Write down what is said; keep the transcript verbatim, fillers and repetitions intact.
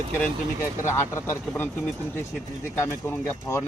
शेतकऱ्यांनी तुम्ही काय करा, अठरा तारखेपर्यंत तुम्ही तुमच्या शेतीची कामे करून घ्या, फवारणी.